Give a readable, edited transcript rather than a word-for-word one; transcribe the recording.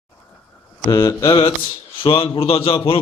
Evet, şu an hurdacı Apo'nun